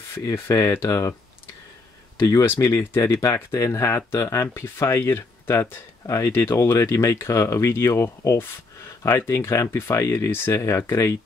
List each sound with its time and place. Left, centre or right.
0.2 s speech: left
2.1 s speech: left